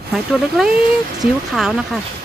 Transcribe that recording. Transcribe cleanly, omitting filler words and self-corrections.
หอยตัวเล็กๆ สีขาวนะคะ